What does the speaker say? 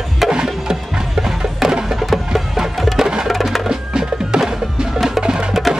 (no speech)